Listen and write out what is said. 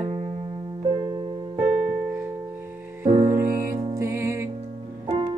Who do you think?